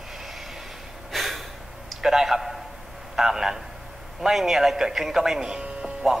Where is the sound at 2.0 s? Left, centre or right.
Centre.